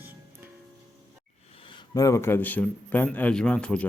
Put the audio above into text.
Merhaba kardeşlerim, ben Ercüment Hoca.